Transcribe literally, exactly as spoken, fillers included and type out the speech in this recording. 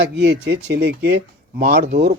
গিয়েছে ছেলেকে মারধর।